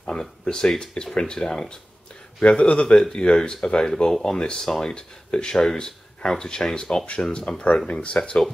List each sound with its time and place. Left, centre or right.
0.5 s speech: centre
4.4 s speech: left
7.7 s speech: left